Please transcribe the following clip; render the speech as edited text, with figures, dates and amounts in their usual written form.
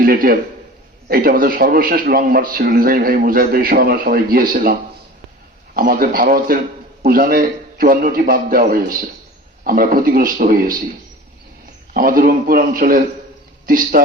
সিলেটের এইটা আমাদের সর্বশেষ লং মার্চ ছিল। নিজামী ভাই, মুজাহিদ ভাই সহ আমরা সবাই গিয়েছিলাম। আমাদের ভারতের উজানে 54টি বাদ দেওয়া হয়েছে, আমরা ক্ষতিগ্রস্ত হয়েছি। আমাদের রংপুর অঞ্চলের তিস্তা।